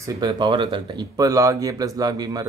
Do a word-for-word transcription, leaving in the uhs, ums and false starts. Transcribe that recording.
So இப்போ பவரை தள்ளிட்டேன். இப்போ log a plus log b மாதிரி.